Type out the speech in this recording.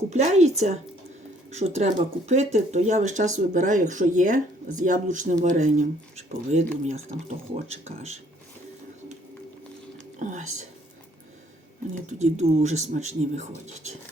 Купляється, що треба купити, то я весь час вибираю, якщо є, з яблучним варенням чи повидлом, як там хто хоче, каже. Ось. Вони тоді дуже смачні виходять.